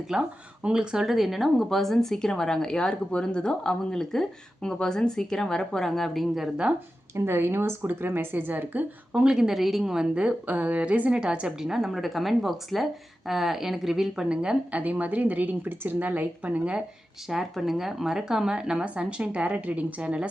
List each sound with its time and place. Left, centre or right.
0.1 s a woman's voice: centre
1.0 s speech: centre
7.3 s a woman's voice: right
9.1 s a woman's voice: centre
10.4 s a woman's voice: right; by 14.3 s centre
14.3 s a woman's voice: centre
14.8 s a woman's voice: right
17.2 s a woman's voice: centre; by 20.2 s right